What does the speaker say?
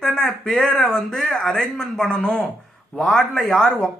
எத்தனை பேரை வந்து அரேஞ்ச்மெண்ட் பண்ணணும், வார்டில் யார் ஒர்க்.